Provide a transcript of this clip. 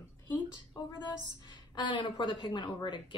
Paint over this, and then I'm gonna pour the pigment over it again.